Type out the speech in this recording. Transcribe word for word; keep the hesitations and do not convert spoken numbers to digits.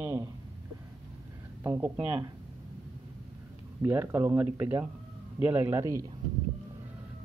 Nih, tengkuknya, biar kalau nggak dipegang dia lari-lari.